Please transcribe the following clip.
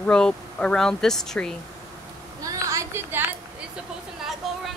Rope around this tree. No, I did that. It's supposed to not go around.